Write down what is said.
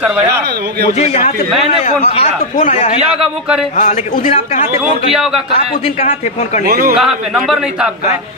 करवाया? मुझे यहाँ से मैंने फोन किया, तो फोन आया किया होगा वो करे। हाँ, लेकिन उस दिन आप कहाँ थे? जो किया होगा करे। आप उस दिन कहाँ थे फोन करने? कहाँ पे नंबर नहीं था आपका?